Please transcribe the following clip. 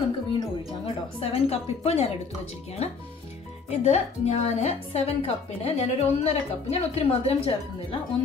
നമുക്ക് വീണ്ടും ഒഴിക്കാം കേട്ടോ. 7 കപ്പ് ഇപ്പോൾ ഞാൻ എടുത്തു വെച്ചിരിക്കുകയാണ്. ഇത് ഞാൻ 7 കപ്പിന് ഞാനൊരു 1.5 കപ്പ്, ഞാൻ ഒത്തിരി മധുരം ചേർക്കുന്നില്ല.